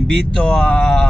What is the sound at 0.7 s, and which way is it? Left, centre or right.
Speech, centre.